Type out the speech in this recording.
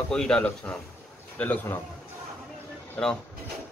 कोई डायलॉग सुनाओ, डायलॉग सुनाओ, सुनाओ।